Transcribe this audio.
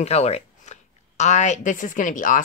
Color it. This is going to be awesome.